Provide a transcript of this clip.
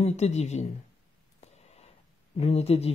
L'unité divine. L'unité divine.